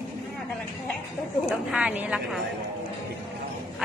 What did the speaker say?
ต้องท่านี้ละค่ะ